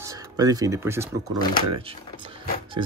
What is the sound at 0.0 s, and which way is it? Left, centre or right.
Speech, centre.